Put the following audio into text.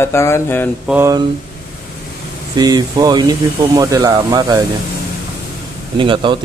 Kedatangan handphone Vivo, ini Vivo model lama kayaknya. Ini nggak tahu.